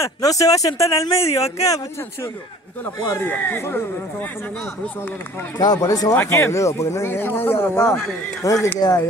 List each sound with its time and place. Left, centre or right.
0.2 s speech: left
3.2 s speech: left
5.6 s speech: left
6.5 s speech: left
7.1 s speech: left
8.4 s speech: left
8.7 s speech: left